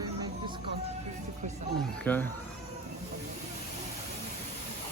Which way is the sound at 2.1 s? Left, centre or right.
Centre.